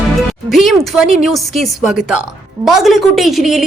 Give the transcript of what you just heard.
ಭೀಮ್ ಧ್ವನಿ ನ್ಯೂಸ್ಗೆ ಸ್ವಾಗತ. ಬಾಗಲಕೋಟೆ ಜಿಲ್ಲೆಯಲ್ಲಿ.